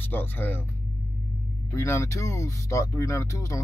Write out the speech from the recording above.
Stocks have. 392s, stock 392s don't.